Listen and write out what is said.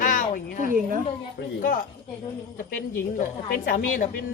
อ้าวอย่างเงี้ย ผู้หญิงนะ ผู้หญิง ก็จะเป็นหญิงหรือเป็นสามีหรือเป็น